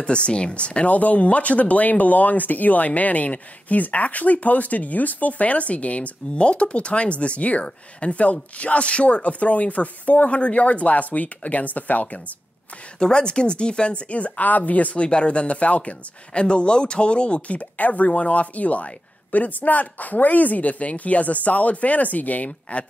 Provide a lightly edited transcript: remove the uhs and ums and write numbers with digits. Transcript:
At the seams. And although much of the blame belongs to Eli Manning, he's actually posted useful fantasy games multiple times this year and fell just short of throwing for 400 yards last week against the Falcons. The Redskins defense is obviously better than the Falcons, and the low total will keep everyone off Eli. But it's not crazy to think he has a solid fantasy game at